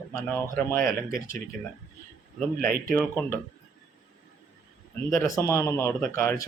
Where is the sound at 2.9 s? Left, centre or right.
Centre.